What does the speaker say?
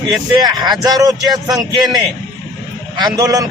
येथे हजारोच्या संख्येने आंदोलन.